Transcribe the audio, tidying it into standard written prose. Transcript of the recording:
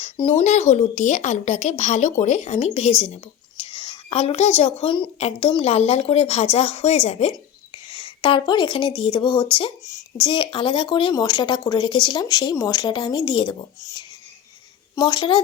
নুন আর হলুদ দিয়ে আলুটাকে ভালো করে আমি ভেজে নেব। আলুটা যখন একদম লাল লাল করে ভাজা হয়ে যাবে, তারপর এখানে দিয়ে দেবো হচ্ছে যে আলাদা করে মশলাটা করে রেখেছিলাম সেই মশলাটা আমি দিয়ে দেবো। মশলাটা।